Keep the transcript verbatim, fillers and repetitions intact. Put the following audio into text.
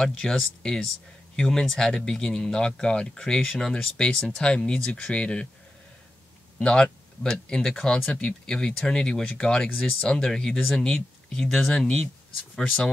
Just is. Humans had a beginning, not God. Creation under space and time needs a creator. Not, but in the concept of eternity which God exists under, he doesn't need he doesn't need for someone.